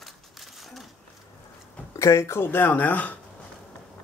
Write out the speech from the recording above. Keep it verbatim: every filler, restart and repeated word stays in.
Okay, it cooled down now.